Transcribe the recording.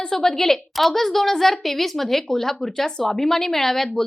सोबत गेले. ऑगस्ट 2023 मध्ये कोल्हापूरच्या स्वाभिमानी मेळाव्यात.